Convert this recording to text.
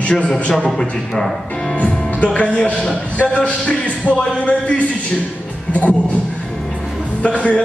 Еще за общагу платить надо. Да, конечно, это ж 3500 в год. Так ты.